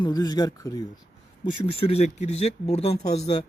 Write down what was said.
Rüzgar kırıyor. Bu çünkü sürecek gidecek. Buradan fazla.